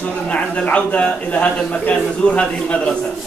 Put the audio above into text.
أن عند العودة إلى هذا المكان نزور هذه المدرسة.